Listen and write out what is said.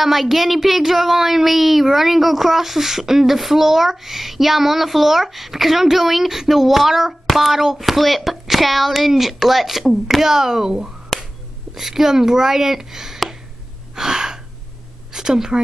My guinea pigs are going to be running across the floor. Yeah, I'm on the floor because I'm doing the water bottle flip challenge. Let's go. Let's jump right in. Let's jump right.